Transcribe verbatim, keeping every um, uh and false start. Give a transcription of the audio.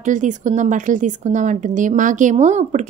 బట్టలు తీసుకుందాం బట్టలు తీసుకుందాం అంటుంది. మాకేమో ఇప్పుడు.